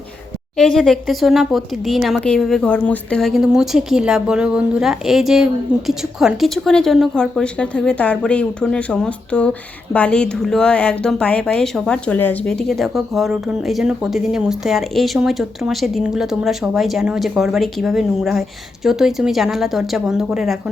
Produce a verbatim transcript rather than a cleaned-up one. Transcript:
এই যে দেখতেছো না, প্রতিদিন আমাকে এইভাবে ঘর মুছতে হয়, কিন্তু মুছে কী লাভ বলো বন্ধুরা? এই যে কিছুক্ষণ কিছুক্ষণের জন্য ঘর পরিষ্কার থাকবে, তারপরে এই উঠোনের সমস্ত বালি ধুলো একদম পায়ে পায়ে সবার চলে আসবে। এদিকে দেখো ঘর উঠোন, এই জন্য প্রতিদিনই মুছতে হয়। আর এই সময় চৈত্র মাসের দিনগুলো তোমরা সবাই জানো যে ঘর বাড়ি কীভাবে নোংরা হয়। যতই তুমি জানালা দরজা বন্ধ করে রাখো।